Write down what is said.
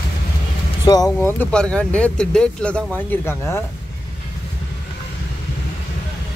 So அவங்க வந்து பாருங்கள், நேற்று டேட்டில் தான் வாங்கியிருக்காங்க.